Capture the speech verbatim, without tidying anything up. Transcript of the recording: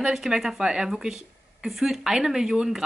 Eindeutig gemerkt habe, weil er wirklich gefühlt eine Million Grad.